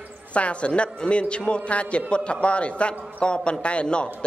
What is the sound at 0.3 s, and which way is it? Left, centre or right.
A man's voice, left.